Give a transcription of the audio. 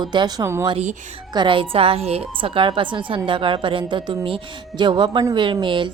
चौथ्या सोमवारी करायचा आहे. सकाळपासून संध्याकाळपर्यंत तुम्ही जेव्हा पण वेळ मिळेल.